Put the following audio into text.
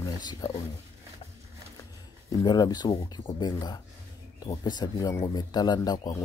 Na esika oyo, numero na biso bokoki kobenga, tokopesa bino yango. Me tala ndako yango.